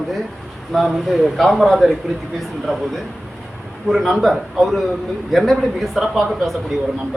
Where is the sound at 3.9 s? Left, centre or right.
Centre.